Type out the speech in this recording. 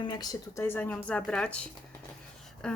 Jak się tutaj za nią zabrać.